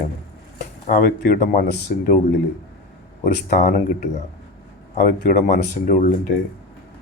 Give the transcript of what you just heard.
ആ വ്യക്തിയുടെ മനസ്സിൻ്റെ ഉള്ളിൽ ഒരു സ്ഥാനം കിട്ടുക, ആ വ്യക്തിയുടെ മനസ്സിൻ്റെ ഉള്ളിൻ്റെ.